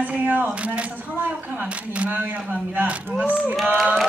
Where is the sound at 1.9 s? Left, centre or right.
Right.